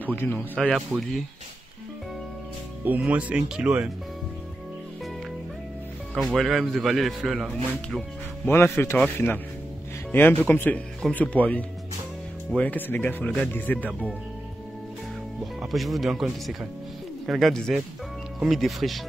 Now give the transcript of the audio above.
Produit, non, ça y a produit au moins 1 kilo. Hein. Quand vous voyez, vous dévalez les fleurs là, au moins 1 kilo. Bon, on a fait le travail final. Et un peu comme ce poirier. Vous voyez, qu'est-ce que les gars font? Le gars désherbe d'abord. Bon, après je vous donne encore un petit secret. Quand le gars désherbe, comme il défriche.